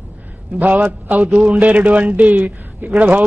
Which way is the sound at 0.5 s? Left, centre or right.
Right.